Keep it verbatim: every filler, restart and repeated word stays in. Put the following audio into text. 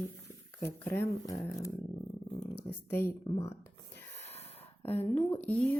Крем Stay Matte. Ну і